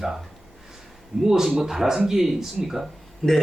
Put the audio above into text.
무엇이 뭐 달라진 게 있습니까? 네.